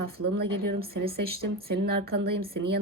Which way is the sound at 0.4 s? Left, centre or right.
Right.